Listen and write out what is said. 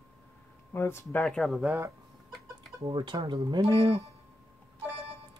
Let's back out of that. We'll return to the menu.